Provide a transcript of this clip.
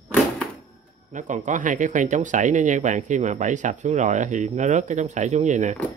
Nó còn có hai cái khoen chống sảy nữa nha các bạn. Khi mà bẫy sập xuống rồi thì nó rớt cái chống sảy xuống vậy nè.